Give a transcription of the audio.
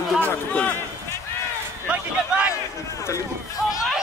Mikey, get back!